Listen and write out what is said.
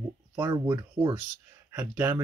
firewood horse had damaged.